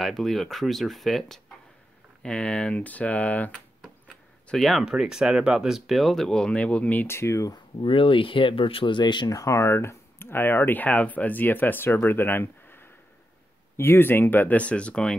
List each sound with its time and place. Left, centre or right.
0.0 s speech: centre
4.5 s speech: centre
7.1 s speech: left
7.5 s speech: left
9.3 s speech: left; by 15.1 s centre